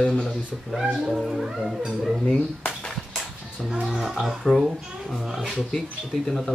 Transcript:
Malaking supply para gamit ng grooming. At sa mga afro pick, ito yung tinatawag.